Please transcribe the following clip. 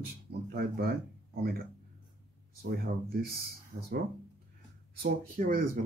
Multiplied by omega. So we have this as well. So here where is